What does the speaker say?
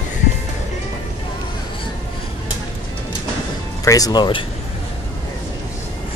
Praise the Lord.